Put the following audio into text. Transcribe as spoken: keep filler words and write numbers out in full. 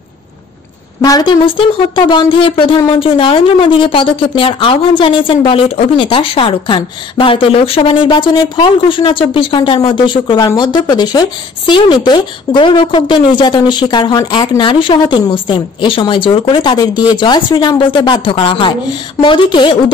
ভারতে মুসলিম হত্যা বন্ধে প্রধানমন্ত্রী নরেন্দ্র মোদীকে পদক্ষেপ নেওয়ার আহ্বান জানিয়েছেন বলিউড অভিনেতা শাহরুখ খান। ভারতের লোকসভা নির্বাচনের ফল ঘোষণা চব্বিশ ঘন্টার মধ্যে শুক্রবার মধ্যপ্রদেশের সিউনিতে গোরক্ষকদের নির্যাতনের শিকার হন এক নারী সহ তিন মুসলিম। এ সময় জোর করে তাদের দিয়ে জয় শ্রীরাম বলতে বাধ্য করা হয়। মোদীকে।